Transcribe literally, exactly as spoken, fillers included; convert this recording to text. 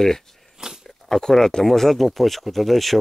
Аккуратно, может одну почку, тогда еще.